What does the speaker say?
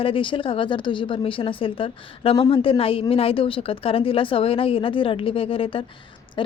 देशील का गं, जर तुझी परमिशन असेल तर? रमा म्हणते, नाही, मी नाही देऊ शकत, कारण तिला सवय नाही आहे ना, ती रडली वगैरे तर.